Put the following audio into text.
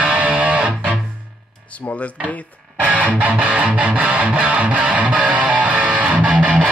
Smallest gate.